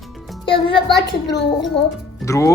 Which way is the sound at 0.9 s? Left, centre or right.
Left.